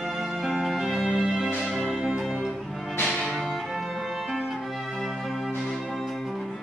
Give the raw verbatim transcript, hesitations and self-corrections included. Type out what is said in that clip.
(no speech)